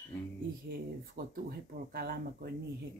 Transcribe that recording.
ʻi he fokotuʻu he polokalama ko eni he